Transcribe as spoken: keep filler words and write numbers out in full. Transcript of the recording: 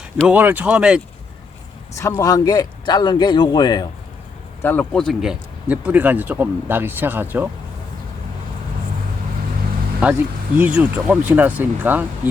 요거를 처음에 삽목한 게, 자른 게 요거예요. 잘라 꽂은 게. 이제 뿌리가 이제 조금 나기 시작하죠. 아직 이 주 조금 지났으니까.